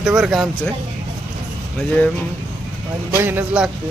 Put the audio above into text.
ते बरं का आमचं, म्हणजे माझी बहीणच लागते.